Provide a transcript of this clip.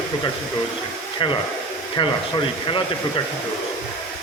প্রকাশিত হচ্ছে, খেলাতে প্রকাশিত হচ্ছে।